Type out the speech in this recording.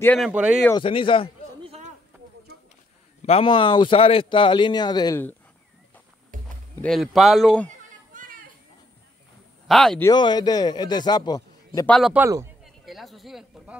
¿Tienen por ahí o ceniza? Vamos a usar esta línea del palo. Ay, Dios, es de sapo. De palo a palo. El lazo sí, por bajo.